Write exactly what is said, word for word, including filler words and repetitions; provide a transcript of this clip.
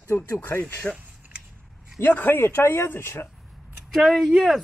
就就可以吃，也可以摘叶子吃，摘叶子。